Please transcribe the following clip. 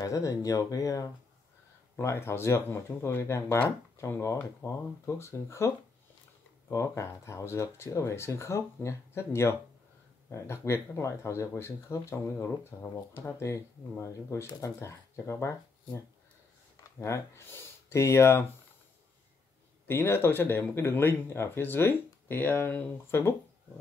Rất là nhiều cái loại thảo dược mà chúng tôi đang bán, trong đó thì có thuốc xương khớp, có cả thảo dược chữa về xương khớp nhé, rất nhiều. Đặc biệt các loại thảo dược về xương khớp trong cái group thảo mộc HHT mà chúng tôi sẽ đăng tải cho các bác nha. Đấy. Thì tí nữa tôi sẽ để một cái đường link ở phía dưới cái Facebook.